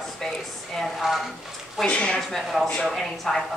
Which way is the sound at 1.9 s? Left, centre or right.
Left.